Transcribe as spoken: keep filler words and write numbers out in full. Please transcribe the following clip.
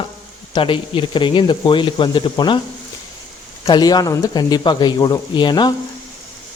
தடை இருக்கிறவங்க இந்த கோயிலுக்கு வந்துட்டு போனால் கல்யாணம் வந்து கண்டிப்பாக கைகூடும். ஏன்னா.